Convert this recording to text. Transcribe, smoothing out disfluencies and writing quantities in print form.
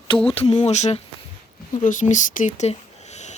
Тут може розмістити.